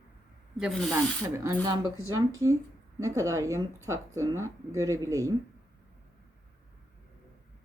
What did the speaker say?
Bir de bunu ben tabii önden bakacağım ki ne kadar yamuk taktığımı görebileyim.